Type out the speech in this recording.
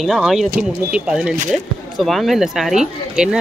1315. So வாங்க, இந்த சாரீ என்ன.